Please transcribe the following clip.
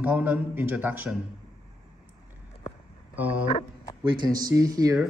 Component introduction. We can see here.